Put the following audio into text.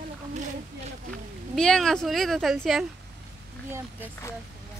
Bien azulito está el cielo. Bien precioso.